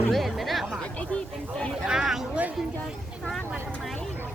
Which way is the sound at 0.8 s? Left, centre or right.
Left.